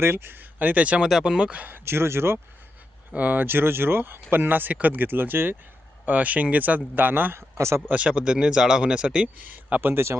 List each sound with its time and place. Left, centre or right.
0.0 s speech: right
0.6 s speech: right
1.0 s speech: centre
1.3 s speech: right
1.6 s speech: right
3.1 s speech: right
3.4 s speech: right
6.1 s speech: right
7.9 s speech: right
9.4 s speech: right
9.8 s speech: right